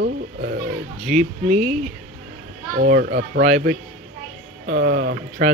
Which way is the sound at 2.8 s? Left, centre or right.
Right.